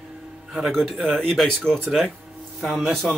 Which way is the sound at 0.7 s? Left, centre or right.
Centre.